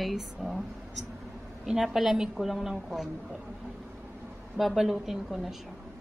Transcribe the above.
Guys, oh. Pinapalamig ko lang ng konti. Babalutin ko na siya.